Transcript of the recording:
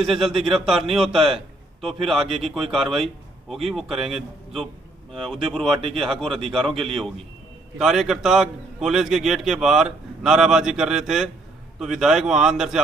से जल्दी गिरफ्तार नहीं होता है तो फिर आगे की कोई कार्रवाई होगी वो करेंगे, जो उदयपुरवाटी के हक और अधिकारों के लिए होगी। कार्यकर्ता कॉलेज के गेट के बाहर नाराबाजी कर रहे थे तो विधायक वहां अंदर से।